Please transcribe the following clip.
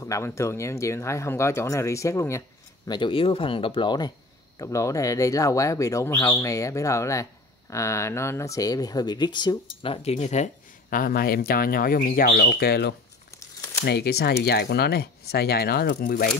Hoạt động bình thường nha anh chị, mình thấy không có chỗ nào reset luôn nha. Mà chủ yếu phần độc lỗ này, độc lỗ này đây lâu quá bị đổ mồ hôi này biết đâu là nó sẽ hơi bị rít xíu đó, kiểu như thế. Đó, mai em cho nhỏ vô miếng dầu là ok luôn. Này cái size dài của nó này, size dài nó được 17.